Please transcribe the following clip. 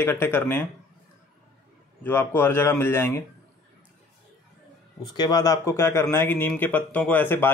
इकट्ठे करने हैं जो आपको हर जगह मिल जाएंगे। उसके बाद आपको क्या करना है कि नीम के पत्तों को ऐसे बारीक।